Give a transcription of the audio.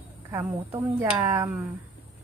ขาหมูต้มยำ